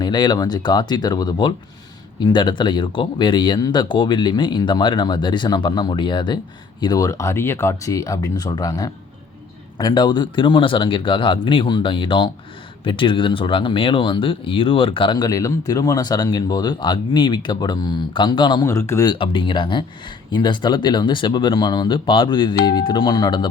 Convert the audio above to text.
நிலையில் வந்து காட்சி தருவது போல் இந்த இடத்துல இருக்கும். வேறு எந்த கோவில்லையுமே இந்த மாதிரி நம்ம தரிசனம் பண்ண முடியாது. இது ஒரு அரிய காட்சி அப்படின்னு சொல்கிறாங்க. ரெண்டாவது, திருமண சடங்கிற்காக அக்னிகுண்டம் இடம் பெற்றிருக்குதுன்னு சொல்கிறாங்க. மேலும் வந்து இருவர் கரங்களிலும் திருமண சடங்கின் போது அக்னி விற்கப்படும் கங்காணமும் இருக்குது அப்படிங்கிறாங்க. இந்த ஸ்தலத்தில் வந்து சிவபெருமான் வந்து பார்வதி தேவி திருமணம் நடந்த.